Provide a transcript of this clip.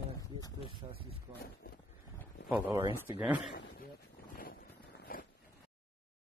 Get Chris subscribe. Follow our Instagram. Yep.